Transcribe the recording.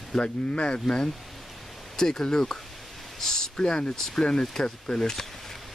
Like mad, man. Take a look. Splendid, splendid caterpillars.